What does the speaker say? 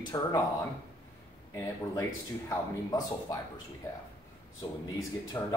Turn on, and it relates to how many muscle fibers we have. So when these get turned